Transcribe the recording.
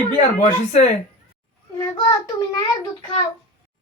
বিয়ার বয়স হইছে? না গো, তুমি নাহের দুধ খাও।